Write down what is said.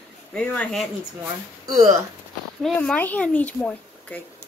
Maybe my hand needs more. Ugh. Maybe my hand needs more. Okay.